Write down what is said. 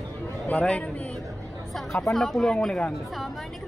බරයි. කපන්න පුළුවන් ඕනේ ගන්න. සාමාන්‍ය.